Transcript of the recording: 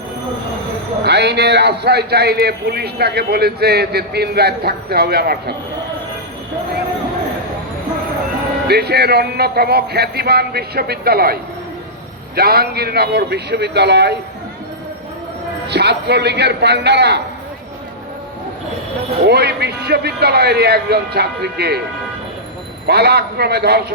আইনের আশ্রয় চাইলে পুলিশ তাকে বলেছে যে 3 রাত থাকতে হবে আমার সাথে। দেশের অন্যতম খ্যাতিমান বিশ্ববিদ্যালয় জাহাঙ্গীরনগর বিশ্ববিদ্যালয়, ছাত্রলীগের পান্ডারা ওই বিশ্ববিদ্যালয়ের একজন ছাত্রীকে পালাক্রমে ধর্ষণ।